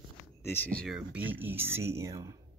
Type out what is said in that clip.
This is your BECM.